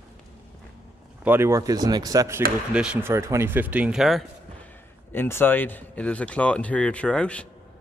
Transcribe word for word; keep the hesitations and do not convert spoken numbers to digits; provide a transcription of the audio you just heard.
Bodywork is in exceptionally good condition for a twenty fifteen car. Inside, it is a cloth interior throughout.